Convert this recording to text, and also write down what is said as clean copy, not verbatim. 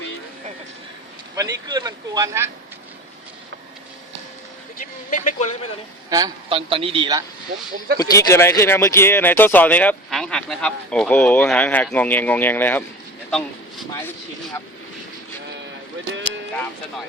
วันนี้คลื่นมันกวนฮะ เมื่อกี้ไม่กวนเลยไหมตอนนี้ นะตอนนี้ดีละ ผม เมื่อกี้เกิดอะไรขึ้นครับเมื่อกี้ไหนทดสอบหน่อยครับ หางหักนะครับ โอ้โหหางหักงองแงงงองแงงเลยครับ เดี๋ยวต้องไม้ลูกชิ้นครับ ตามซะหน่อย